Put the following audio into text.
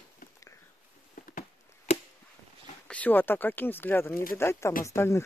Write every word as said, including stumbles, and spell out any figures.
Ксю, а так каким взглядом? Не видать там остальных?